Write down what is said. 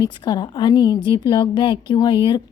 Mix करा आणि Ziploc bag किंवा एअर.